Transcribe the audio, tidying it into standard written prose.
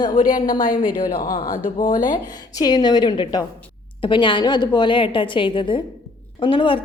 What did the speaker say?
ഒരു എണ്ണമയം വരുമല്ലോ, അതുപോലെ ചെയ്യുന്നവരുണ്ട് കേട്ടോ. അപ്പോൾ ഞാനും അതുപോലെ ആയിട്ടാണ് ചെയ്തത്. ഒന്നുകൂടെ.